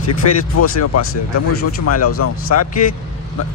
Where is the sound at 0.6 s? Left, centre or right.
Left.